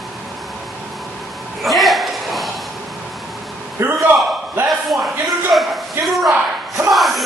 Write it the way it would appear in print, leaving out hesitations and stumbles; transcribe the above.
Yeah! Here we go. Last one. Give it a good one. Give it a ride. Come on, dude.